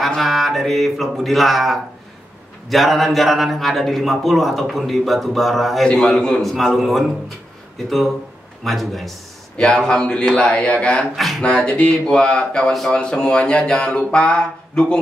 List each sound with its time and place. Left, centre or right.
0.0 s a man's voice: centre
5.9 s a man's voice: centre
8.6 s a man's voice: centre
9.6 s speech: centre
11.1 s a man's voice: centre
11.4 s speech: centre